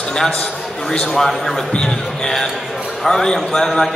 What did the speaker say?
And that's the reason why I'm here with Beanie. And Harley, I'm glad that I